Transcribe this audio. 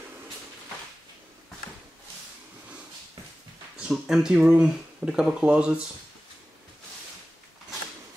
Some empty room with a couple closets.